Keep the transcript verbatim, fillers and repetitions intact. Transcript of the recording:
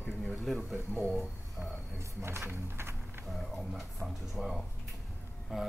Giving you a little bit more uh, information uh, on that front as well. Uh,